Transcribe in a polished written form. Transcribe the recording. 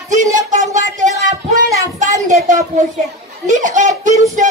Tu ne convoiteras point la femme de ton prochain, ni aucune chose.